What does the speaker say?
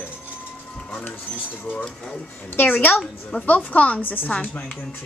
There we go, with both Kongs this time.